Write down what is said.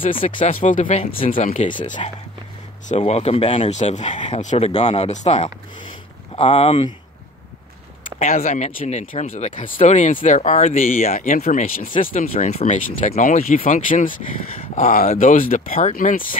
A successful defense in some cases. So welcome banners have sort of gone out of style. As I mentioned, in terms of the custodians, there are the information systems or information technology functions. Those departments.